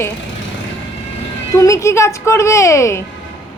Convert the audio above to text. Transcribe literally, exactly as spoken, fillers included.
তুমি কি কাজ করবে?